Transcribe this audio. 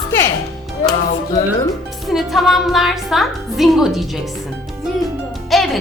Maske aldım. Hepsini tamamlarsan zingo diyeceksin. Zingo. Evet.